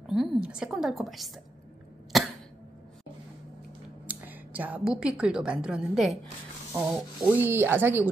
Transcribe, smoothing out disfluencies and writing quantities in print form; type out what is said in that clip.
새콤달콤 맛있어요. 자, 무피클도 만들었는데 오이 아사기.